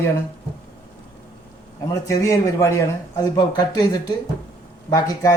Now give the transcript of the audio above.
നമ്മൾ ചെറിയൊരു പരിപാടിയാണ്. അതിപ്പോൾ കട്ട് ചെയ്തിട്ട് ബാക്കി.